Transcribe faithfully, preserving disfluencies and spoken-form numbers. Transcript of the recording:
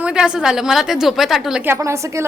मध्ये असं झालं, मला ते झोपेत आठवलं की आपण असं केलं.